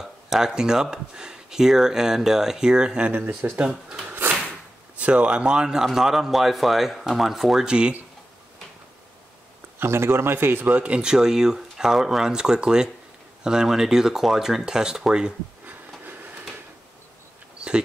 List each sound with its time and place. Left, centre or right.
0.0 s speech: centre
3.1 s speech: right
3.5 s speech: centre
4.1 s drawer open or close: right
4.9 s speech: centre
9.8 s speech: right; by 15.3 s centre
16.0 s a sound: right